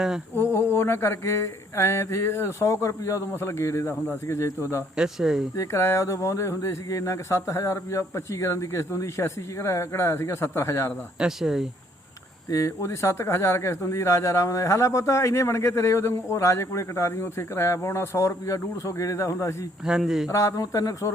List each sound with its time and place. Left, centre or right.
0.3 s speech: left
4.9 s speech: centre
5.5 s speech: left
11.2 s speech: centre
12.5 s speech: left
19.8 s speech: centre
20.2 s speech: left